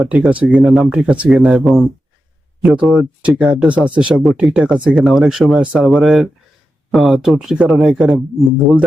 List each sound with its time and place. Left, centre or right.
0.0 s speech: centre